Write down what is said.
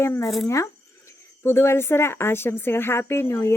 നിറഞ്ഞ പുതുവത്സര ആശംസകൾ. Happy new year.